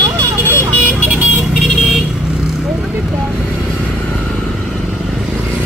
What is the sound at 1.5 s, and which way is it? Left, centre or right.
Vehicle, centre.